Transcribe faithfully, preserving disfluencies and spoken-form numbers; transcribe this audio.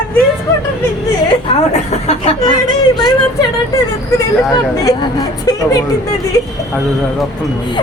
తీసుకుంటుంది. అవునా? వాడు భయం వచ్చాడంటే అది ఎత్తుకుని వెళ్ళిపోద్ది. చేయి పెట్టింది అది. అది అది వస్తుంది మళ్ళీ.